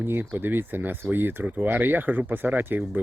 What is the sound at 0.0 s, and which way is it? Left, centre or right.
Speech, right.